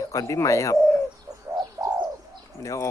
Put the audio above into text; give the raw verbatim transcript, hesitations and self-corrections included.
ก่อนปีใหม่ครับ เดี๋ยวออก